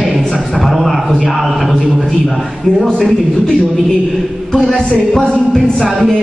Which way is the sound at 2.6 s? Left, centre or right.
Centre.